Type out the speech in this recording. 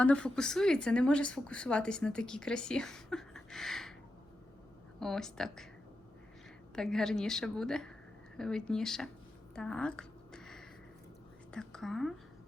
Воно фокусується, не може сфокусуватись на такій красі. Ось так. Так гарніше буде, видніше. Так. Ось така.